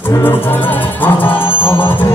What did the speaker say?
Ọba.